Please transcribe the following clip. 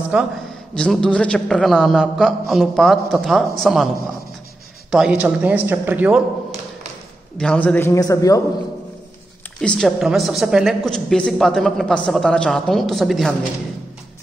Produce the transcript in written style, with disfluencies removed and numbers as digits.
का, जिसमें दूसरे चैप्टर का नाम है आपका अनुपात तथा समानुपात। तो आइए चलते हैं इस चैप्टर की ओर, ध्यान से देखेंगे सभी। अब इस चैप्टर में सबसे पहले कुछ बेसिक बातें मैं अपने पास से बताना चाहता हूं, तो सभी ध्यान देंगे।